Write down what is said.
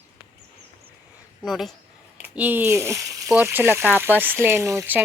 ನೋಡಿ, ಈ ಪೋರ್ಚುಲಕ, ಪರ್ಸ್ಲೇನು.